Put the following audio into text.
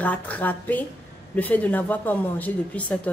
Rattraper le fait de n'avoir pas mangé depuis 7 heures.